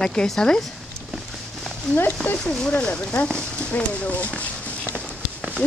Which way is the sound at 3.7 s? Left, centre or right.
Left.